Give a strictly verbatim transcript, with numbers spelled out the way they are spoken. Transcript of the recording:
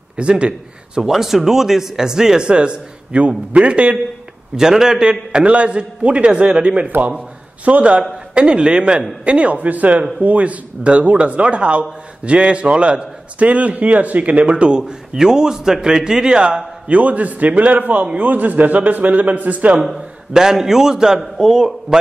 Isn't it? So once you do this S D S S, you build it, generate it, analyze it, put it as a ready-made form, so that any layman, any officer who is the, who does not have G I S knowledge, still he or she can able to use the criteria, use this tabular form, use this database management system, then use that by